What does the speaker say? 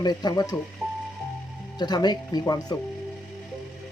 เร็จทางวัตถุ จะทำให้มีความสุข